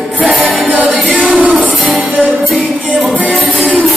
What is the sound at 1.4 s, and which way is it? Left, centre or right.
Music, right.